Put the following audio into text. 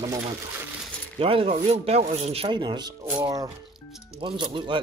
The moment. You've either got real belters and shiners or ones that look like